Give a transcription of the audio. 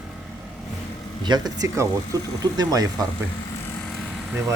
Як так цікаво, тут немає фарби. Немає.